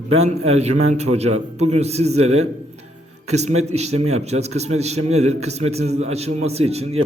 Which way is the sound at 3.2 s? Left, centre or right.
Right.